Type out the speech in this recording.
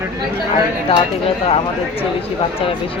আর দাওয়াতে গেলে তো আমাদের চেয়ে বেশি বাচ্চারা বেশি।